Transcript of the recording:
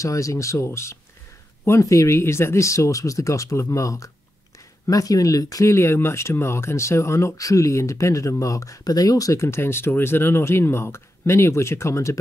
Source. One theory is that this source was the Gospel of Mark. Matthew and Luke clearly owe much to Mark and so are not truly independent of Mark, but they also contain stories that are not in Mark, many of which are common to